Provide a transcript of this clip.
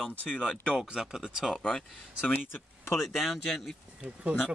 On two like dogs up at the top, right? So we need to pull it down gently. No.